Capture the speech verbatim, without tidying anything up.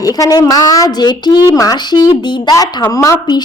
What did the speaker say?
এখানে মা, জেঠি, মাসি, দিদা, ঠাম্মা, পিসি।